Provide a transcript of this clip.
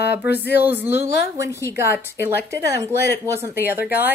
Brazil's Lula when he got elected, and I'm glad it wasn't the other guy.